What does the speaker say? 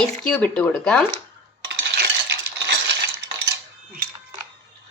Ice cube ഇട്ട് കൊടുക്കാം.